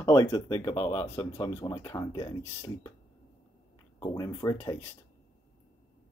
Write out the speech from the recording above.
I like to think about that sometimes when I can't get any sleep. Going in for a taste.